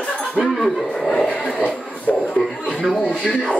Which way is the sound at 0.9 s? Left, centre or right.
Centre.